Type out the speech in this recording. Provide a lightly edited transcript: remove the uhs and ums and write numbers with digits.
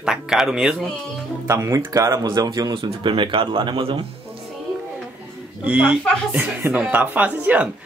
Tá caro mesmo. Sim. Tá muito caro, a mozão viu no supermercado lá, né, mozão? Sim. E não tá fácil esse ano.